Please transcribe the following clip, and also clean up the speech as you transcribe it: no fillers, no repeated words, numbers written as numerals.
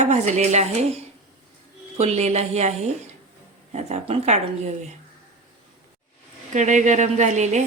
भाजलेला आहे, फुललेलाही आहे. आता आपण काढून घेऊया. कढई गरम झालेली.